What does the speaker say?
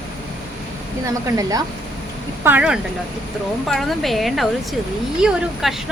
ഇനി നമുക്കുണ്ടല്ലോ ഈ പഴം ഉണ്ടല്ലോ, ഇത്രയും പഴമൊന്നും വേണ്ട, ഒരു ചെറിയൊരു കഷ്ണം.